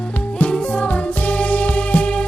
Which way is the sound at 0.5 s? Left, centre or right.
Left.